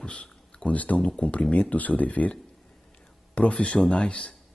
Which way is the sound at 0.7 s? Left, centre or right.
Left.